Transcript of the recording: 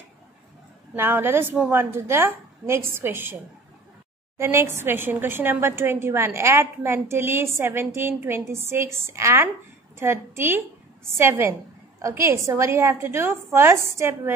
Now let us move on to the next question. The next question, question number 21. Add mentally 17, 26 and 37. Okay, so what do you have to do? First step